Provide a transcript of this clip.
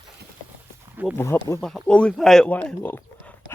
ບໍ່ມີໃຜໄຫວ